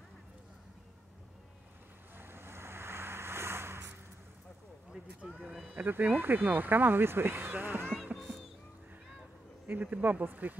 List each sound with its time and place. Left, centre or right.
2.1 s vehicle: right
5.2 s a sound: centre
5.7 s speech: right
8.2 s music: centre
9.7 s speech: right